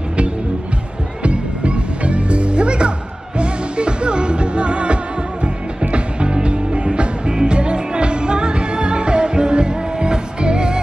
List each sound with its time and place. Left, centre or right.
1.2 s music: right